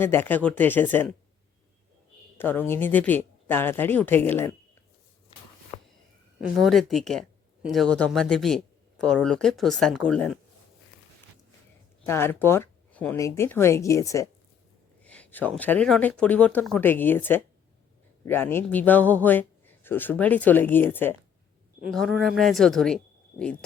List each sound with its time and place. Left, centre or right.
0.0 s a man's voice: centre
2.4 s a man's voice: centre
5.7 s a sound: left
6.6 s speech: centre
12.0 s a man's voice: centre